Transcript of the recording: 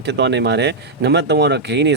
ဖြစ်သွားနိုင်ပါတယ်။နံပါတ်3ကတော့ game တွေ။